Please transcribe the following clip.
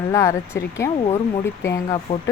நல்லா அரைச்சிருக்கேன். ஒரு மூடி தேங்காய் போட்டு.